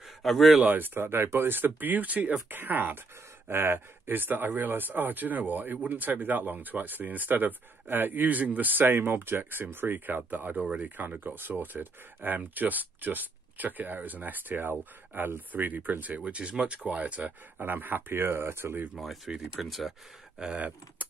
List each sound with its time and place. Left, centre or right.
0.0 s a sound: centre
0.6 s speech: right
1.0 s speech: right
16.3 s speech: right
18.9 s speech: centre
20.3 s speech: right